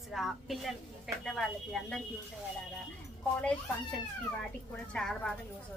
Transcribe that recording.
పిల్లలకి, పెద్దవాళ్ళకి అందరికీ యూజ్ అయ్యేలాగా, కాలేజ్ ఫంక్షన్స్కి వాటికి కూడా చాలా బాగా యూజ్.